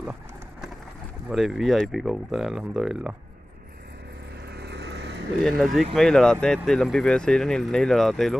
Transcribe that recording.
बड़े VIP कबूतर हैं अल्हम्दुलिल्लाह। तो ये नज़दीक में ही लड़ाते हैं, इतनी लंबी पैसे ही नहीं लड़ाते लोग।